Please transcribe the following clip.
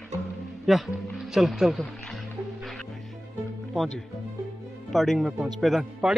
या चलो चलो चलो, पहुंच गए पाडिंग में, पहुंच पेदांग।